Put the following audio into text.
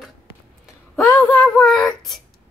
Well, that worked!